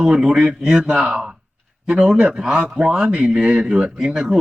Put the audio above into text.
ကိုလူတွေမြင်သာအောင်ကျွန်တော်တို့လည်းဘာကွာနေလဲဆိုတော့ဒီနှစ်ခု။